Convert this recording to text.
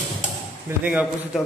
मिल देंगे आपको सीधा।